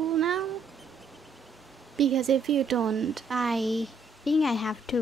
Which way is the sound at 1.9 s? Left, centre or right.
Right.